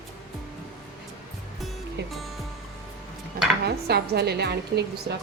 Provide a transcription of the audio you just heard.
हे पहा. आता हा साफ झालेला आहे. आणखीन एक दुसरा.